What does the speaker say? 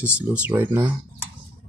It's loose right now.